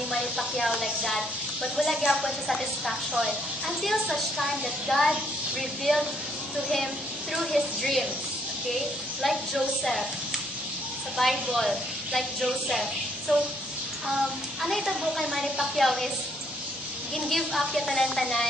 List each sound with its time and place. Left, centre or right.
0.1 s a sound: centre
1.8 s a woman's voice: centre
7.3 s a woman's voice: centre
11.1 s a woman's voice: centre
14.6 s a woman's voice: centre
17.3 s a woman's voice: centre